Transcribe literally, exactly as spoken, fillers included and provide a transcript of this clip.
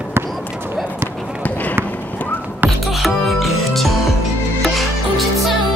I can hold you down. Won't you tell